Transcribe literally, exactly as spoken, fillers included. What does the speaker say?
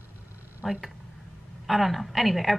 Like, I don't know. Anyway, I